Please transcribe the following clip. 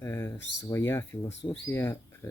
Своя філософія,